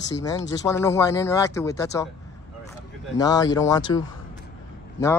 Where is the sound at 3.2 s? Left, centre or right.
Centre.